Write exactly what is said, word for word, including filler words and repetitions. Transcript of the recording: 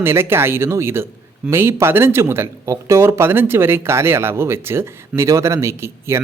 നിലയ്ക്കായിരുന്നു ഇത്. മെയ് പതിനഞ്ച് മുതൽ ഒക്ടോബർ പതിനഞ്ച് വരെ കാലയളവ് വെച്ച് നിരോധനം നീക്കി.